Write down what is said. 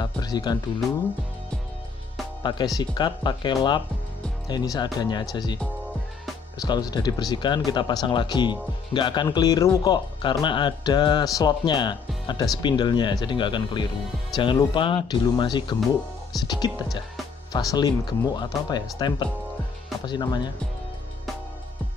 Bersihkan dulu, pakai sikat, pakai lap. Ya, ini seadanya aja sih. Terus kalau sudah dibersihkan, kita pasang lagi. Nggak akan keliru kok, karena ada slotnya, ada spindelnya, jadi nggak akan keliru. Jangan lupa dilumasi gemuk sedikit aja. Vaseline gemuk atau apa ya, stempet, apa sih namanya?